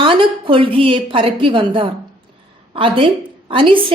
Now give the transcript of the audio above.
கொள்கையை பரப்பி வந்தார். அதை.